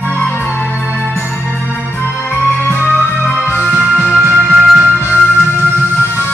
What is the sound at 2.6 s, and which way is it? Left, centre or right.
Music, left.